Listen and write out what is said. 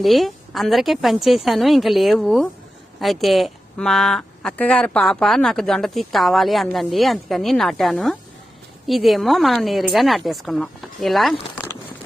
అందరికీ పనిచేశాను, ఇంకా లేవు. అయితే మా అక్కగారి పాప నాకు దొండతీగ కావాలి అందండి, అందుకని నాటాను. ఇదేమో మనం నేరుగా నాటేసుకున్నాం ఇలా.